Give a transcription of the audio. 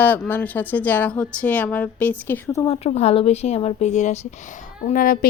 মানুষ আছে যারা হচ্ছে আমার পেজকে শুধুমাত্র ভালোবেসেই আমার পেজের আসে, ওনারা।